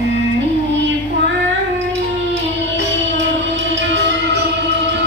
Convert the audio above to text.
Ni quang.